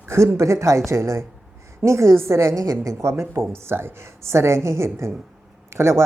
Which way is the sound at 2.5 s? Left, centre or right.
Right.